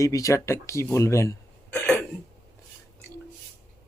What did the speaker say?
এই বিচারটা কি বলবেন?